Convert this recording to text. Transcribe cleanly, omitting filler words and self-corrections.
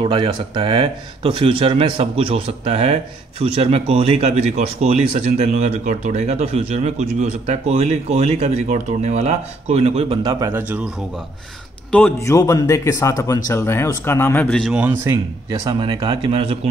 तोड़ा जा सकता है तो फ्यूचर में सब कुछ हो सकता है। फ्यूचर में कोहली का भी रिकॉर्ड, कोहली सचिन तेंदुलकर रिकॉर्ड तोड़ेगा तो फ्यूचर में कुछ भी हो सकता है। कोहली का भी रिकॉर्ड तोड़ने वाला कोई ना कोई बंदा पैदा जरूर होगा। तो जो बंदे के साथ अपन चल रहे हैं उसका नाम है बृजमोहन सिंह। जैसा मैंने कहा कि मैंने उसे।